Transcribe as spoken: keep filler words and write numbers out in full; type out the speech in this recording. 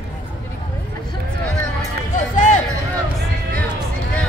Go, Seth!